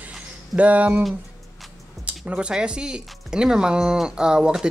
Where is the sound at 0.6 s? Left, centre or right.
Centre.